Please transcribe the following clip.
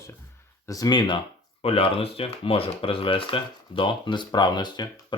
Зміна полярності може призвести до несправності.